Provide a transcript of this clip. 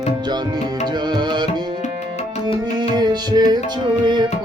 জানি জানি তুমি এসেছো।